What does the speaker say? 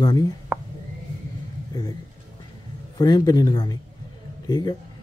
लगानी है, ये देखिए फ्रेम पे नहीं लगानी, ठीक है।